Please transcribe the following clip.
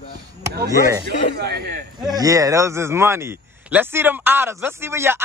Yeah. Yeah, those is money. Let's see them otters. Let's see where your